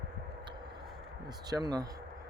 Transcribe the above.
Jest ciemno.